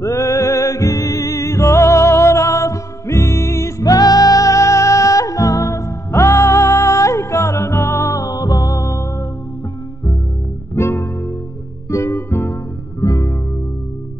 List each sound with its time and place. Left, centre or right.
0.0 s music: left
10.8 s music: left